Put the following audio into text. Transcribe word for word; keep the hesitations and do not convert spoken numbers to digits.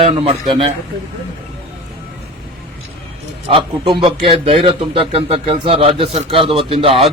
ಮಾಡ್ತೇನೆ. ಆ ಕುಟುಂಬಕ್ಕೆ ಧೈರ್ಯ ತುಂಬತಕ್ಕಂಥ ಕೆಲಸ ರಾಜ್ಯ ಸರ್ಕಾರದ ವತಿಯಿಂದ.